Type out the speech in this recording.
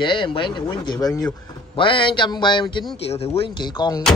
Giá em bán cho quý anh chị bao nhiêu? 339 triệu thì quý anh chị còn.